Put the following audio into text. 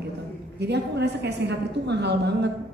Gitu. Jadi aku ngerasa kayak sehat itu mahal banget.